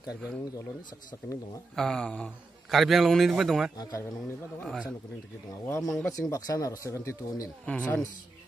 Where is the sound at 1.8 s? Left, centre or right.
Centre.